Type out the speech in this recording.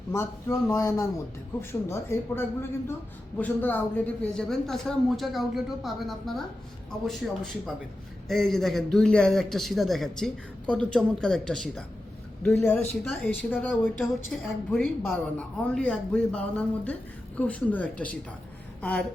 মাত্র 9 আনার মধ্যে, খুব সুন্দর। এই প্রোডাক্টগুলো কিন্তু বসুন্ধরা আউটলেটে পেয়ে যাবেন। তাছাড়া মৌচাক আউটলেটও পাবেন আপনারা, অবশ্যই অবশ্যই পাবেন। এই যে দেখেন, দুই লেয়ারের একটা সীতা দেখাচ্ছি, কত চমৎকার একটা সীতা, দুই লেয়ারের সীতা। এই সীতাটার ওয়েটটা হচ্ছে 1 ভরি 12 আনা, অনলি 1 ভরি 12 আনার মধ্যে খুব সুন্দর একটা সীতা। আর